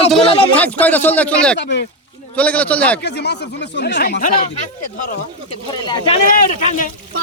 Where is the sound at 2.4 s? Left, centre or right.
Centre.